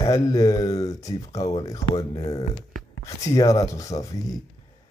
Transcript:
حال تيبقاو الاخوان اختيارات وصافي.